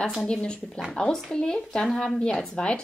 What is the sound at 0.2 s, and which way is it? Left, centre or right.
A woman's voice, centre.